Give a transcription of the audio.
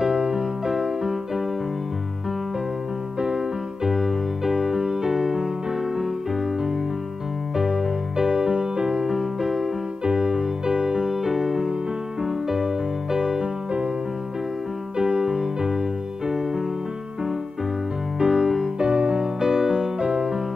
(no speech)